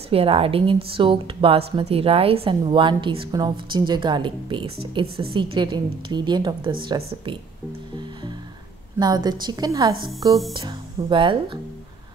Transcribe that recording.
We are adding in soaked basmati rice and 1 teaspoon of ginger garlic paste. It's the secret ingredient of this recipe. Now the chicken has cooked well.